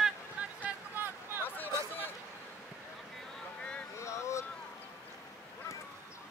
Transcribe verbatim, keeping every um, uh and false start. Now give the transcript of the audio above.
Masih, masih. Oke, out.